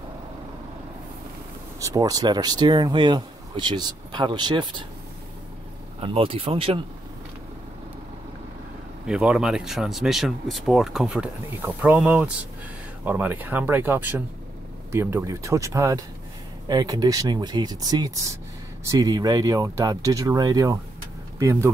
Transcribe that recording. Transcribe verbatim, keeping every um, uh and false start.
Sports leather steering wheel, which is paddle shift and multifunction. We have automatic transmission with Sport, Comfort and Eco Pro modes, automatic handbrake option, B M W touchpad, air conditioning with heated seats, C D radio, D A B digital radio, B M W.